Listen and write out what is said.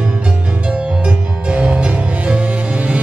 (no speech)